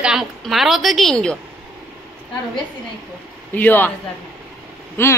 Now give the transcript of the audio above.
કામ મારો તો કીન જો. તારો વેચી નાખ્યો. લ્યો. 4000.